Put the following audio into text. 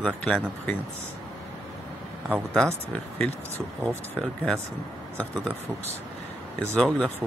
Der kleine Prinz. Auch das wird viel zu oft vergessen, sagte der Fuchs. Ich sorge dafür.